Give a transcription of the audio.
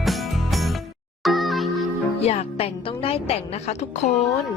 อยากแต่งต้องได้แต่งนะคะทุกคน